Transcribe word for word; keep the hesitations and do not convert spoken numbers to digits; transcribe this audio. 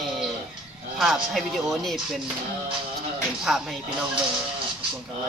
ภาพให้วิดีโอนี่เป็น เป็นภาพให้พี่น้องเบิ่งขอบคุณครับ.